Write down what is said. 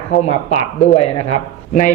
เข้ามาปรับด้วยนะครับใน